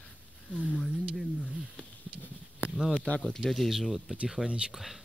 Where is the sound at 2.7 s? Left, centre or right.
Centre.